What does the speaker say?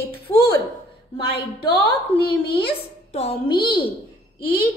Faithful. My dog name is Tommy. It